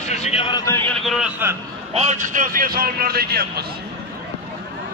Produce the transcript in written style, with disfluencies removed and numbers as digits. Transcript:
Shunga qarab tayyorgarlik ko'raverasizlar. Ochiqchasiga solimlarda aytyapmiz.